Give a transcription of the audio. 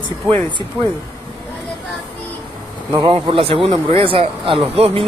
Si puede, si puede. Dale, papi. Nos vamos por la segunda hamburguesa a los 2 minutos.